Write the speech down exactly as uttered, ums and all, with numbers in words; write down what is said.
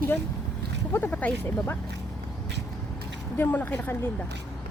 Diyan. Pupunta pa tayo sa ibaba. Diyan muna kina Linda.